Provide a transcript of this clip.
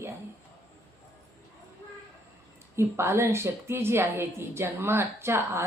आहे. ही पालन शक्ती जी आहे ती जन्माच्या.